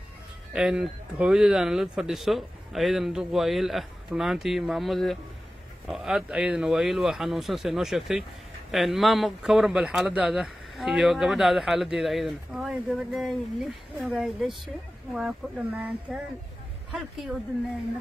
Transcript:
Hooyadeedana la fadhiso, ayadana duq waayeel ah. Run ahaantii maamada aad ayadana waayeel waa xanuunsan say noo sheegtay. Maama, ka waran bal xaaladaada iyo gabadhaada xaaladeeda ayadana. Hooyo, gabadhay lix ogay dhasha waa ku dhammaantaan halkii u dambeeyay.